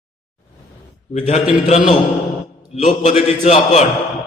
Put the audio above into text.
विद्यार्थी मित्रांनो, लोप पद्धतीचं आपण.